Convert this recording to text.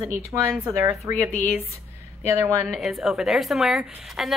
In each one, so there are three of these. The other one is over there somewhere. And